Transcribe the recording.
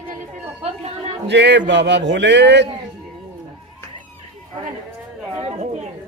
जय बाबा भोले।